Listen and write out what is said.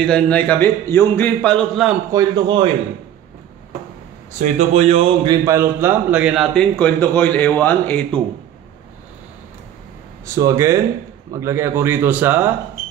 Tayo naikabit yung green pilot lamp, coil to coil. So ito po yung green pilot lamp, lagay natin coil to coil A1, A2. So again, maglagay ako rito sa